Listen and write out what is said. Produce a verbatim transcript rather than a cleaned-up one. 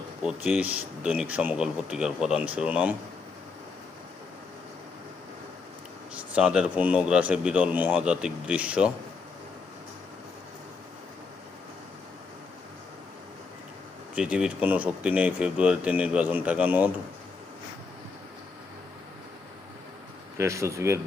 পঁচিশ দৈনিক সমকাল পত্রিকার প্রধান শিরোনাম। চাঁদের পূর্ণগ্রাসে বিরল মহাজাগতিক দৃশ্য। পৃথিবীর কোনো শক্তি নেই ফেব্রুয়ারিতে নির্বাচন ঠেকানোর, প্রেস সচিবের।